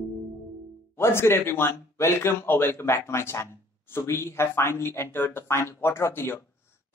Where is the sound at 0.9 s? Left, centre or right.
Left.